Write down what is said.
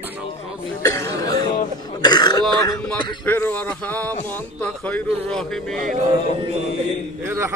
اللهم اغفر وارحم وانت خير الراحمين.